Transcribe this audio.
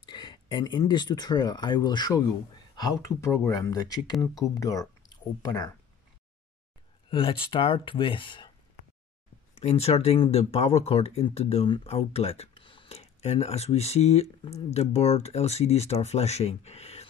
And in this tutorial I will show you how to program the chicken coop door opener. Let's start with inserting the power cord into the outlet. And as we see, the board LCD start flashing.